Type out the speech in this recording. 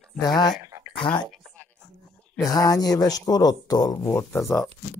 De hány éves korodtól volt ez a